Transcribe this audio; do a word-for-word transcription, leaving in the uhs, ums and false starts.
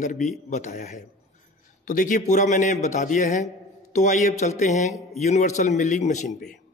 भी बताया है। तो देखिए पूरा मैंने बता दिया है। तो आइए अब चलते हैं universal milling machine पे।